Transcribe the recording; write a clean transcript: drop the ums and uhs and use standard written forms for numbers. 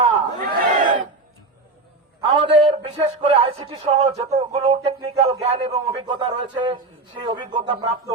আমাদের বিশেষ করে আইসিটি সহ যতগুলো টেকনিক্যাল জ্ঞান এবং অভিজ্ঞতা রয়েছে, সেই অভিজ্ঞতা প্রাপ্ত।